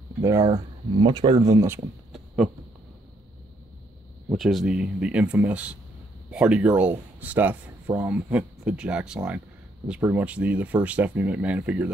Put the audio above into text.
They are much better than this one, which is the infamous Party Girl Steph from the Jakks line. It was pretty much the first Stephanie McMahon figure.